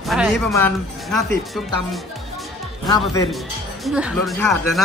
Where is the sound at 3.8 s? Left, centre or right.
Centre.